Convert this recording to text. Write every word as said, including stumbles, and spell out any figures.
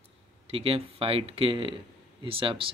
ठीक है, फाइट के हिसाब से।